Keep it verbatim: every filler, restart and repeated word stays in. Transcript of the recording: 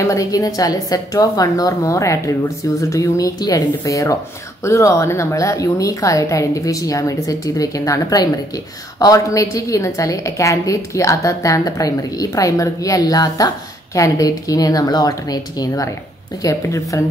Primary key എന്ന് വെച്ചാൽ set of one or more attributes used to uniquely identify row. ഒരു റോനെ നമ്മൾ unique ആയിട്ട് ഐഡന്റിഫൈ ചെയ്യാൻ വേണ്ടി സെറ്റ് ചെയ്ത് വെക്കുന്നതാണ് primary key. Alternative key എന്ന് വെച്ചാൽ candidate key other than the primary key. ഈ പ്രൈമറി കീ അല്ലാത്ത കാൻഡിഡേറ്റ് കീനെ നമ്മൾ ഓൾട്ടർനേറ്റീവ് കീ എന്ന് പറയാം. ഓക്കെ, അപ്പോൾ ഡിഫറെന്റ്.